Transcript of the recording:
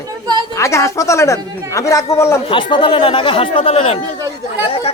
আগে হাসপাতালে নেন, আমি রাখবো বললাম তো। হাসপাতালে নেন, আগে হাসপাতালে নেন।